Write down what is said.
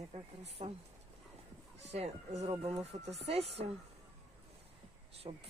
Яка краса. Ще зробимо фотосесію, щоб